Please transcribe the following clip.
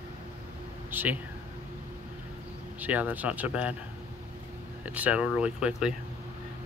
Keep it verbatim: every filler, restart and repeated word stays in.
See? See how that's not so bad? It settled really quickly.